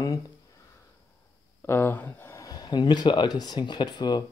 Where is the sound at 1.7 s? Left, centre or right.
Left.